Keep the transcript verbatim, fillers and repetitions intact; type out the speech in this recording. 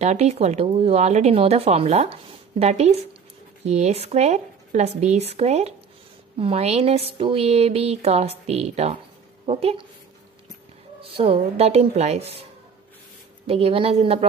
That equal to, you already know the formula, that is a square plus b square minus two a b cos theta. Okay, so that implies they given us in the